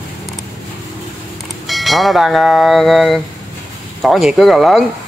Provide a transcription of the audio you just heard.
Nó đang tỏ nhiệt rất là lớn.